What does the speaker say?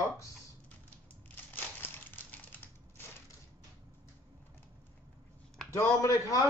Dominik